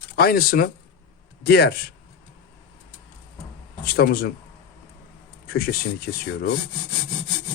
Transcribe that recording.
Aynısını diğer çıtamızın köşesini kesiyorum.